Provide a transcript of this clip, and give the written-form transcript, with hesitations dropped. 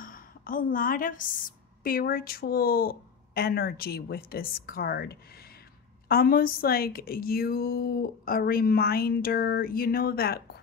A lot of spiritual energy with this card. Almost like you, a reminder, you know, that